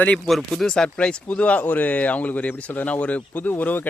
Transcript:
இப்போ ஒரு புது சர்ப்ரைஸ், புதுவாக ஒரு அவங்களுக்கு ஒரு எப்படி சொல்கிறதுனா ஒரு புது உறவு.